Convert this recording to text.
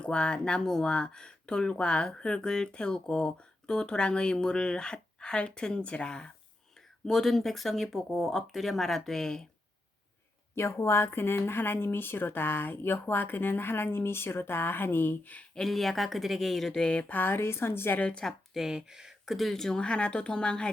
나무와 돌과 흙을 태우고 또 도랑의 물을 핥은지라. 모든 백성이 보고 엎드려 말하되 여호와 그는 하나님이시로다. 여호와 그는 하나님이시로다 하니 엘리야가 그들에게 이르되 바알의 선지자를 잡되 그들 중 하나도 도망하지.